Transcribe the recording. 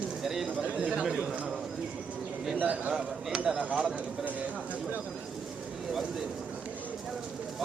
சிறையில் வந்து நீண்ட நீண்ட காலத்துக்கு பிறகு வந்து.